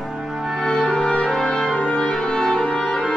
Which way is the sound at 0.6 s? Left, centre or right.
Centre.